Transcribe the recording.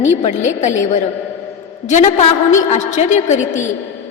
पडले कलेवर. जन पाहुनी आश्चर्य करीती.